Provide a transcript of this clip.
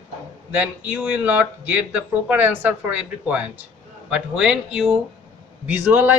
then you will not get the proper answer for every point. But when you visualize